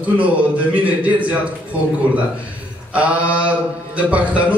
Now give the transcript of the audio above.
د مینې ډیر زیات خوږ کور ده. د پښتنو.